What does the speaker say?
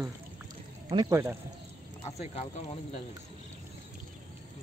অনেক কয়টা আছে? আছে, কালকে অনেকগুলো ধরছি।